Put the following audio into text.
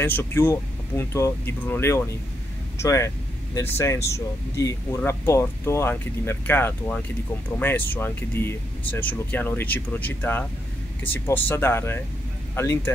Senso più appunto di Bruno Leoni, cioè nel senso di un rapporto anche di mercato, anche di compromesso, anche di, in senso locchiano, reciprocità che si possa dare all'interno.